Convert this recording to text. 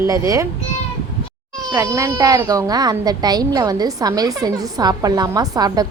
நல்லது. ப்ரெக்னெண்ட்டாக இருக்கவங்க அந்த டைமில் வந்து சமையல் செஞ்சு சாப்பிட்லாமா சாப்பிட.